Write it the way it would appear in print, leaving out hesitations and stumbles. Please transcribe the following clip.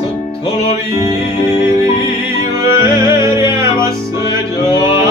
Sotto l'olivi passeggiava.